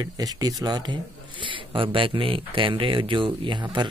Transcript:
SD slot है और back में कैमरे, जो यहाँ पर।